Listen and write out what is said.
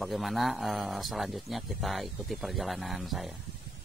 Bagaimana selanjutnya kita ikuti perjalanan saya.